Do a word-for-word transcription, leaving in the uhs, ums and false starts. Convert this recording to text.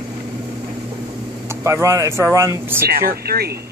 If I run, if I run secure Channel three.